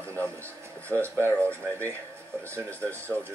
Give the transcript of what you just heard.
The numbers. The first barrage, maybe, but as soon as those soldiers